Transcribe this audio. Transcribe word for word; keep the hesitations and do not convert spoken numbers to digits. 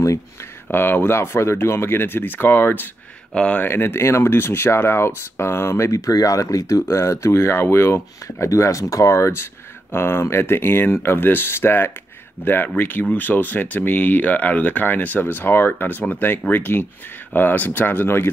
Uh, without further ado, I'm gonna get into these cards. Uh, and at the end, I'm gonna do some shout outs, uh, maybe periodically through, uh, through here I will. I do have some cards um, at the end of this stack that Ricky Russo sent to me uh, out of the kindness of his heart. I just wanna thank Ricky. Uh, sometimes I know he gets